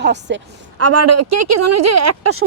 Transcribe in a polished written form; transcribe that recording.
হচ্ছে। আবার কে কে জানো যে একটা সময়।